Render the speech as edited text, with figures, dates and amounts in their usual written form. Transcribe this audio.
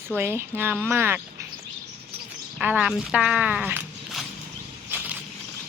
สวยงามมาก อารามตา